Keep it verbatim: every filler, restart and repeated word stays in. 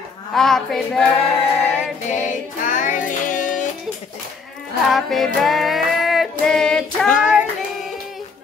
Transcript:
Happy birthday, Charlie. Happy birthday, Charlie.